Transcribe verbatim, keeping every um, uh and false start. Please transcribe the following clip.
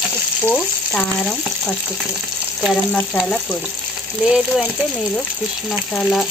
ఉప్పు, కారం, పసుపు, గరం మసాలా పొడి. లేదు అంటే మీరు ఫిష్ మసాలా.